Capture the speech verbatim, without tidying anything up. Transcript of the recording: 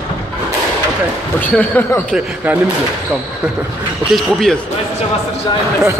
Okay, okay, okay. Ja, nimm sie, komm. Okay, ich probier's. Ich weiß nicht, auf was du dich einlässt.